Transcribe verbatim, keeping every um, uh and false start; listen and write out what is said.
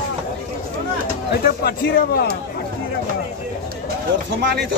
এটা পাঠি রাবা, পাঠি রাবা। বর্তমানে।